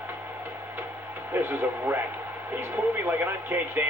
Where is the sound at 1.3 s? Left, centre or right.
Right.